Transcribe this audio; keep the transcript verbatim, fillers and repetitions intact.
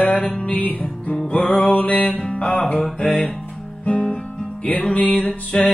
And me had the world in our hand. Give me the chance.